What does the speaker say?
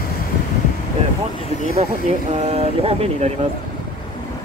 本日2本目になります。